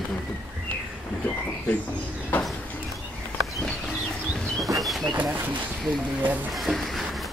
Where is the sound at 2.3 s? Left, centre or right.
Centre.